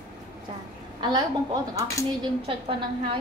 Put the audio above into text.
ចាឥឡូវបងប្អូនទាំងអស់គ្នាយើងចុចប៉ុណ្ណឹងហើយ។